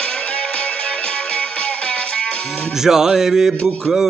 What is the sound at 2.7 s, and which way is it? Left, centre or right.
Speech, centre.